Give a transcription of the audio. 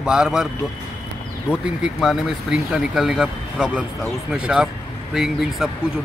बार बार दो तीन किक मारने में स्प्रिंग का निकलने का प्रॉब्लम था, उसमें शाफ्ट स्प्रिंग बिंग सब कुछ।